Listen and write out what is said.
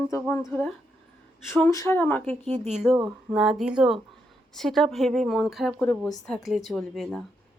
তো বন্ধুরা, সংসার আমাকে কি দিল না দিল সেটা ভেবে মন খারাপ করে বসে থাকলে চলবে না।